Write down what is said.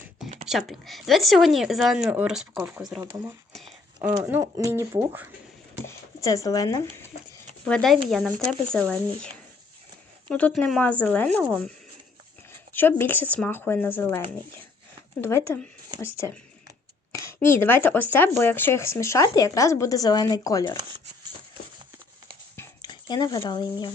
Шопінг. Давайте сьогодні зелену розпаковку зробимо. О, ну, міні-пух. Це зелене. Вгадай ім'я, нам треба зелений. Ну, тут нема зеленого. Що більше смахує на зелений? Ну, давайте ось це. Ні, давайте ось це, бо якщо їх смішати, якраз буде зелений колір. Я не вгадала ім'я.